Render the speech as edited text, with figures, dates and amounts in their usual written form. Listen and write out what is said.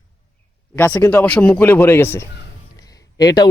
গাছে কিন্তু অবশ্য মুকুলে ভরে গেছে। এটা।